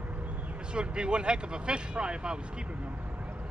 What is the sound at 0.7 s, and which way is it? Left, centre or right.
Speech, right.